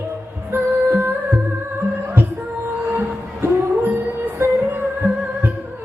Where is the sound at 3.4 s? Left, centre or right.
Right.